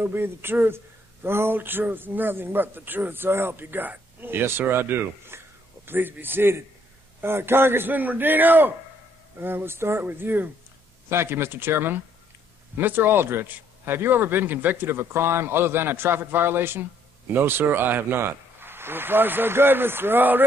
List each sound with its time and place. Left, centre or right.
0.0 s speech: right